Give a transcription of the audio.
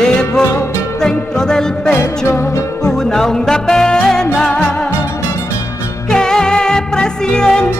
Llevo dentro del pecho una honda pena que presiento.